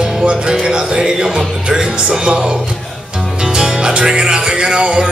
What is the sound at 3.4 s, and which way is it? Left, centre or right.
Music, centre.